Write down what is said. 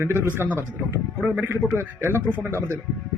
രണ്ടുപേർ റിസ്ക് ആണെന്നാണ് പറഞ്ഞത് ഡോക്ടർ. അവിടെ മെഡിക്കൽ റിപ്പോർട്ട് എല്ലാം പ്രൂഫ് ഉണ്ട് അമൃതയിൽ.